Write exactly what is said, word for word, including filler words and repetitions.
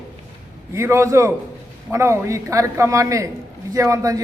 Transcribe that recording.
ఈరోజు మనం ఈ కార్యక్రమాన్ని విజయవంతం.